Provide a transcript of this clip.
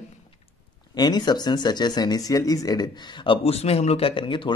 Any substance such as NaCl is added. अब उसमें हम लोग क्या करेंगे, थोड़ा।